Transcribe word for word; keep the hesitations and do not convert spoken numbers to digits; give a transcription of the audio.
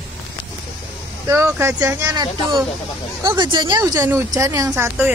Tuh gajahnya neduh. Kok gajahnya hujan-hujan yang satu ya?